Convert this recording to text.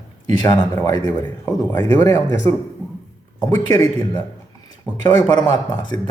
ಈಶಾನ ಅಂದರೆ ವಾಯುದೇವರೇ. ಹೌದು, ವಾಯುದೇವರೇ ಅವನ ಹೆಸರು. ಅಮುಖ್ಯ ರೀತಿಯಿಂದ ಮುಖ್ಯವಾಗಿ ಪರಮಾತ್ಮ ಸಿದ್ಧ.